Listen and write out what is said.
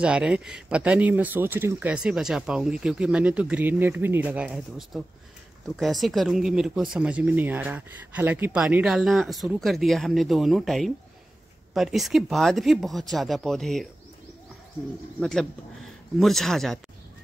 जा रहे हैं। पता नहीं, मैं सोच रही हूँ कैसे बचा पाऊँगी, क्योंकि मैंने तो ग्रीन नेट भी नहीं लगाया है दोस्तों, तो कैसे करूँगी मेरे को समझ में नहीं आ रहा। हालांकि पानी डालना शुरू कर दिया हमने दोनों टाइम, पर इसके बाद भी बहुत ज़्यादा पौधे मतलब मुरझा जाते।